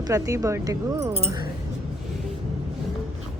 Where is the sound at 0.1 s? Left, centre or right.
Centre.